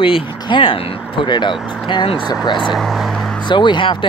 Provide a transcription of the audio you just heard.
We can put it out, can suppress it. So we have to